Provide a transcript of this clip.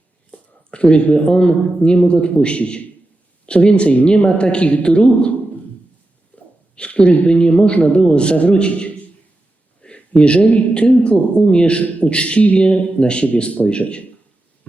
których by On nie mógł odpuścić. Co więcej, nie ma takich dróg, z których by nie można było zawrócić, jeżeli tylko umiesz uczciwie na siebie spojrzeć.